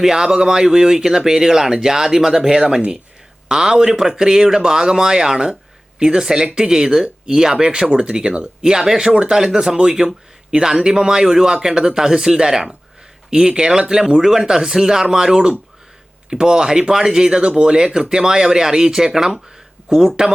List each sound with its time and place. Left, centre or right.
0.0 s speech: centre
7.5 s speech: right